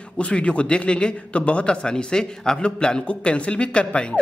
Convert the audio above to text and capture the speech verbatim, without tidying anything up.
उस वीडियो को देख लेंगे तो बहुत आसानी से आप लोग प्लान को कैंसिल भी कर पाएंगे।